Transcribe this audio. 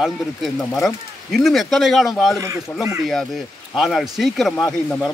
வாழ்ந்திருக்கு இந்த மரம். இன்னும் எத்தனை காலம் வாழும் என்று சொல்ல முடியாது. ஆனால் சீக்கிரமாக இந்த மரம்.